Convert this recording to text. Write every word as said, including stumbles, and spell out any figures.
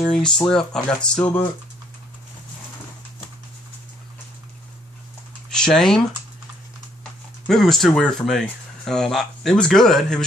Slip. I've got the steelbook. Shame. Movie was too weird for me. Um, I, it was good. It was.